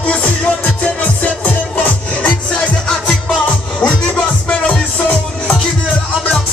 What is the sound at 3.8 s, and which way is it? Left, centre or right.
Music, centre.